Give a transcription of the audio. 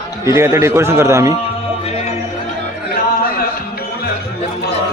इथे काय डेकोरेशन करतो आम्ही.